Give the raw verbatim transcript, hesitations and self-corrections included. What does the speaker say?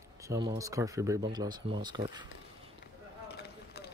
So mga scarf, iba-ibang klase mga scarf.